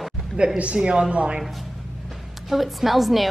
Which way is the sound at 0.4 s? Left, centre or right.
Right.